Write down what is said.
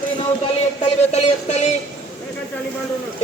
9 40 41 42 41.